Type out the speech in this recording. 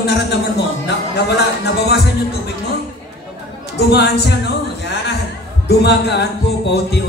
Naramdaman mo? Nawala, nabawasan yung tubig mo? Gumaan siya, no? Yan. Gumagaan po paunti.